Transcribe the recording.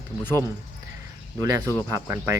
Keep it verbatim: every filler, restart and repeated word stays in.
ท่านผู้ชม ดูแลสุขภาพกันไป